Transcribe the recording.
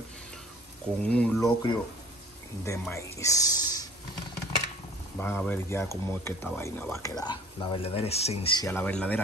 Con un locrio de maíz. Van a ver ya cómo es que esta vaina va a quedar. La verdadera esencia, la verdadera.